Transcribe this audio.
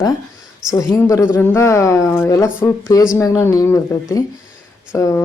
So ಹಿಂಗೆ ಬರೋದ್ರಿಂದ ಎಲ್ಲ ಫುಲ್ ಪೇಜ್ ಮ್ಯಾಗ ನೇಮ್ ಇರ್ತೈತಿ. ಸೊ.